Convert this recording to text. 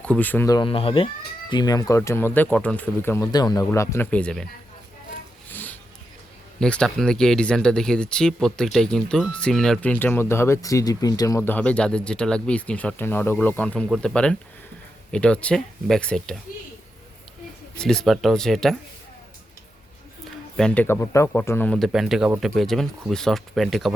খুবই সুন্দর ওড়না হবে, প্রিমিয়াম কোয়ালিটির মধ্যে, কটন ফেব্রিকের মধ্যে ওড়নাগুলো আপনারা পেয়ে যাবেন। নেক্সট আপনাদেরকে এই ডিজাইনটা দেখিয়ে দিচ্ছি। প্রত্যেকটাই কিন্তু সিমিলার প্রিন্টের মধ্যে হবে, 3D প্রিন্টের মধ্যে হবে। যাদের যেটা লাগবে স্ক্রিনশট নিয়ে অর্ডারগুলো কনফার্ম করতে পারেন। এটা হচ্ছে ব্যাক সাইডটা, স্লিভস পার্টটা হচ্ছে এটা। প্যান্টের কাপড়টাও কটনের মধ্যে প্যান্টের কাপড়টা পেয়ে যাবেন, খুবই সফট প্যান্টের কাপড়।